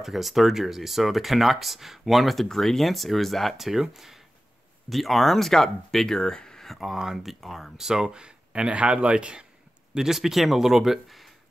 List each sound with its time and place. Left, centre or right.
0.0 s speech: centre
6.7 s speech: centre; by 9.5 s right
9.9 s speech: centre